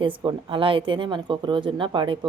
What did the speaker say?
చేసుకోండి. అలా అయితేనే మనకు ఒక రోజున్న పాడైపో.